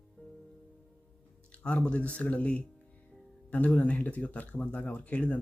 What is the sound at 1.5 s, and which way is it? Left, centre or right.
Speech, left.